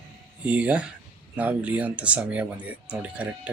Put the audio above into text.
ಈಗ ನಾವು ಇಳಿಯೋಂಥ ಸಮಯ ಬಂದಿದೆ ನೋಡಿ, ಕರೆಕ್ಟಾಗಿ.